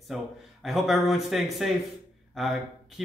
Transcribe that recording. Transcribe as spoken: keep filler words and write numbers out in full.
So I hope everyone's staying safe. Uh, keep